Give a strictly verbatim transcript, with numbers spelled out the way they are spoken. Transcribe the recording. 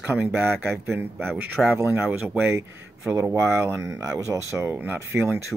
Coming back. I've been, I was traveling, I was away for a little while, and I was also not feeling too